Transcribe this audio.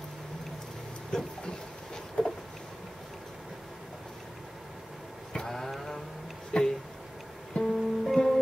3 4